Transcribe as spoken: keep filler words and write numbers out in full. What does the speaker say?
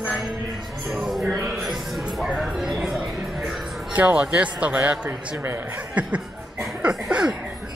今日はゲストが約いち名。